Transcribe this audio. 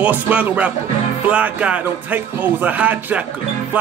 Or swagger rapper. Fly guy, don't take hoes, a hijacker. Fly.